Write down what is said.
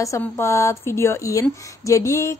Sempat videoin. Jadi